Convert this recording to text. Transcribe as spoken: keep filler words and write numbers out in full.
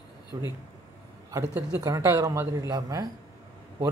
இப்படி அடுத்தடுத்து கனெக்ட் ஆகிற மாதிரி இல்லாமல்.